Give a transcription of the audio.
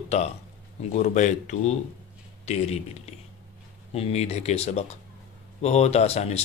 कुत्ता, गुर्बे तू तेरी बिल्ली। उम्मीद है कि सबक बहुत आसानी से।